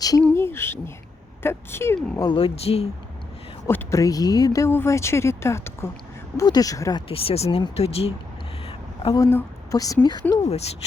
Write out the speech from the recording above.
Ніжні, такі молоді. От приїде увечері татко, будеш гратися з ним тоді. А воно посміхнулось.